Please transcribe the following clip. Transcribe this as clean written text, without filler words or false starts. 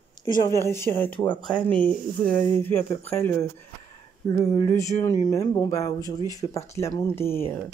Je revérifierai tout après, mais vous avez vu à peu près le jeu en lui-même. Bon, bah aujourd'hui, je fais partie de la montre des...